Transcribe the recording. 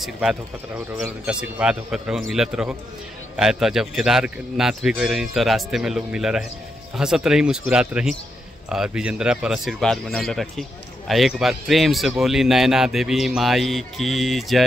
आशीर्वाद होखत रहो, रउआ लोगन के आशीर्वाद होखत रहो, मिलत रहो। आए तो जब केदारनाथ भी गए रही तो रास्ते में लोग मिला रहे, हंसत रही, मुस्कुरात रही और विजेंद्रा पर आशीर्वाद बनौले रखी। आ एक बार प्रेम से बोली नैना देवी माई की जय।